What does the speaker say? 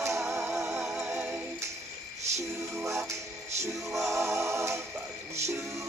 Shoo-ah, shoo-ah, shoo.